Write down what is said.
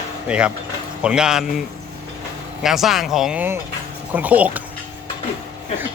นี่ครับ ผลงาน งานสร้างของคนโคก